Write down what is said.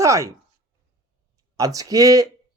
আজকে?